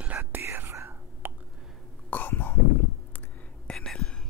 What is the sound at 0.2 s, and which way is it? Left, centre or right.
Whispering, right.